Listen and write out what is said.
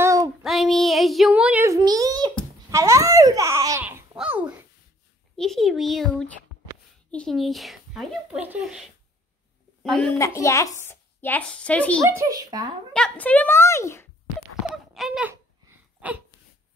Oh, I mean, is you one of me? Hello there! Whoa, this is weird. Isn't it? Are you British? Are you British? Yes. Yes, so's he. British, fam. Yep, so am I.